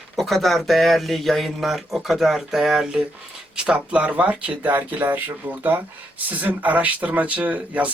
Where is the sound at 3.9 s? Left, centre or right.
Right.